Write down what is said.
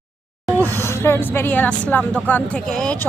Friends, বেরিয়ে আসলাম দোকান থেকে।